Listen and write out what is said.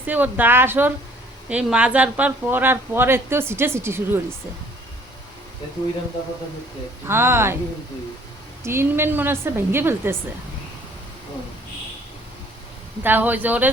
ওর দাস ওর এই মাজার পর পর আর পরে তো সিটে সিটে শুরু হয়েছে। হয়। টিন মেন মনে হচ্ছে ভেঙে ফেলতেছে। তা হয়েছে ওরে।